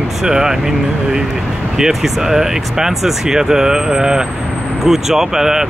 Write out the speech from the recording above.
I mean, he had his expenses, he had a good job at